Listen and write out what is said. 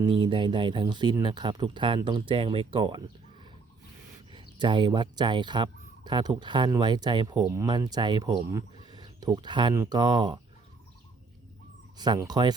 ณีใด ๆ ทั้งสิ้นนะครับ ทุกท่านต้องแจ้งไว้ก่อน ใจวัดใจครับ ถ้าทุกท่านไว้ใจผมมั่นใจผม ทุกท่านก็ สั่งค่อย